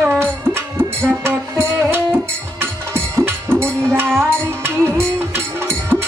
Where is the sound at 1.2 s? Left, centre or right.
Right.